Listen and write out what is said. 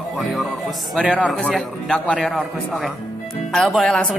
Warrior Orcust. Warrior Orcust ya, Dark Warrior Orcust. Oke. Boleh langsung.